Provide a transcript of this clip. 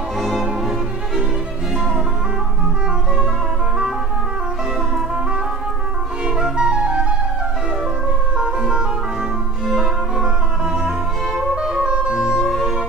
(no speech)